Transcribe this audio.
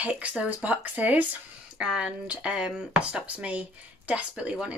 Ticks those boxes and stops me desperately wanting